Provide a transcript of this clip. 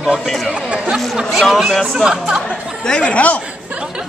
Volcano. It's all messed up. David, help!